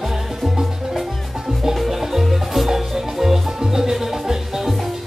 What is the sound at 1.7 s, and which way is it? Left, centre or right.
Music, centre.